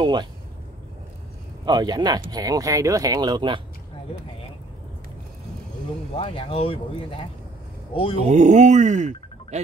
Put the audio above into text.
Luôn rồi. Ờ rảnh nè, hẹn hai đứa hẹn lượt nè. Hai đứa hẹn. Bự luôn quá vàng ơi, bự nha ta. Ôi ôi. Ê.